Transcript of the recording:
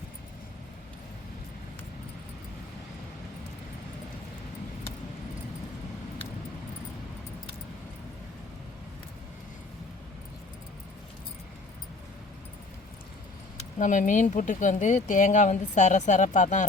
நம்ம மீன் புட்டுக்கு வந்து தேங்காய் வந்து சர சரப்பாக தான்.